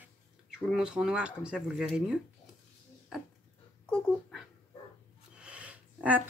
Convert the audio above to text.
Je vous le montre en noir, comme ça vous le verrez mieux. Hop, coucou. Après,